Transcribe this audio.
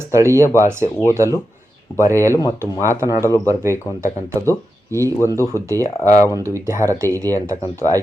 ಸ್ಥಳೀಯ ಭಾಷೆ ಓದಲು, ಬರೆಯಲು ಮತ್ತು ಮಾತನಾಡಲು ಬರಬೇಕು ಅಂತಕ್ಕಂಥದ್ದು ಈ ಒಂದು ಹುದ್ದೆಯ ಒಂದು ವಿದ್ಯಾರ್ಹತೆ ಇದೆ ಅಂತಕ್ಕಂಥದ್ದು.